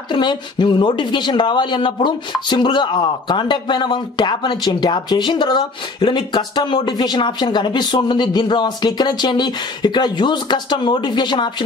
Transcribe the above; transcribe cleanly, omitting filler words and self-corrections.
మాత్రమే మీకు నోటిఫికేషన్ రావాలి అన్నప్పుడు సింపుల్ గా ఆ కాంటాక్ట్ పైన మనం ట్యాప్ అనేది చేయండి. ట్యాప్ చేసిన తర్వాత ఇక్కడ మీకు custom notification option కనిపిస్తూ ఉంటుంది. దీనిపై క్లిక్ అనేది చేయండి. ఇక్కడ use custom notification option.